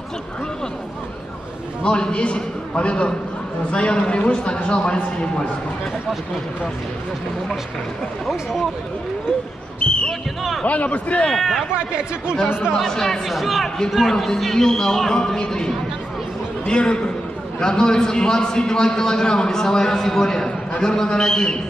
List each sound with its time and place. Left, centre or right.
1.8 s a man's voice: left
9.8 s basketball bounce: left
10.6 s a man's voice: left
11.3 s speech: centre
11.7 s speech: right
12.8 s a man's voice: centre
13.3 s a man's voice: centre